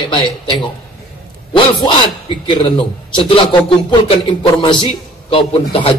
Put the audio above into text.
Baik-baik, tengok. Wal fuad, pikir renung. Setelah kau kumpulkan informasi, kau pun tahajud.